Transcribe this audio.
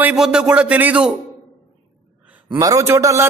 ఏమైపోద్దో కూడా తెలీదు. మరో చోట అల్లా